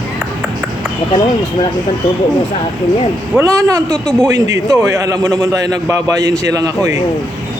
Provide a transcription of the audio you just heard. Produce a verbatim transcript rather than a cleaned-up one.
Baka naman, mas malaki pang tubo mo sa akin yan. Wala na ang tutubuhin dito eh. Alam mo naman tayo, nagbabayin silang ako eh. Oo.